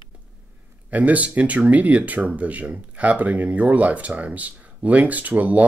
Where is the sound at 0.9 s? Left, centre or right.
Right.